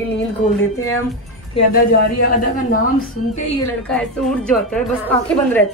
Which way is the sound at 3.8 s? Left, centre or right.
Centre.